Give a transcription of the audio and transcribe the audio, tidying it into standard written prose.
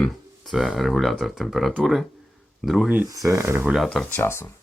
Це регулятор температури, другий — це регулятор часу.